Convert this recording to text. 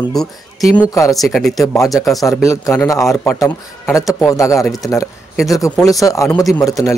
முன்பு திமுக அரசை கண்டித்து பாஜக சார்பில் கண்டன ஆர்ப்பாட்டம் நடத்தப்போவதாக அறிவித்தனர். இதற்கு போலீசார் அனுமதி மறுத்த.